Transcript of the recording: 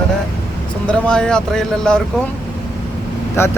അങ്ങനെ സുന്ദരമായ യാത്രയിൽ എല്ലാവർക്കും ടാറ്റ.